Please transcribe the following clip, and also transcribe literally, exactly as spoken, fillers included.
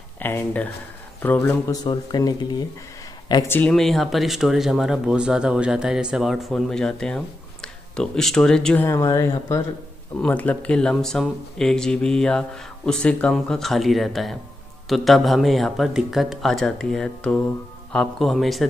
And problem को solve करने के लिए एक्चुअली में यहाँ पर स्टोरेज हमारा बहुत ज़्यादा हो जाता है। जैसे अबाउट फ़ोन में जाते हैं हम तो स्टोरेज जो है हमारे यहाँ पर मतलब कि लमसम एक जी बी या उससे कम का खाली रहता है, तो तब हमें यहाँ पर दिक्कत आ जाती है। तो आपको हमेशा।